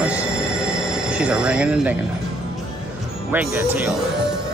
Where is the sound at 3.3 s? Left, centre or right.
Centre.